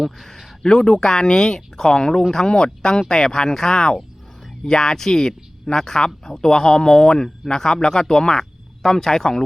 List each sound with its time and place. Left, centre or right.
0.6 s a man's voice: left